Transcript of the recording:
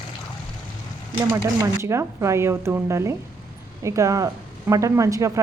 ఇలా మటన్ మంచిగా ఫ్రై అవుతూ ఉండాలి. ఇక మటన్ మంచిగా ఫ్రై.